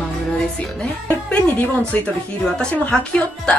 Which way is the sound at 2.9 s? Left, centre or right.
Centre.